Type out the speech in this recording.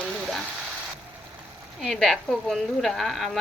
বন্ধুরা, এই দেখো বন্ধুরা, আমার।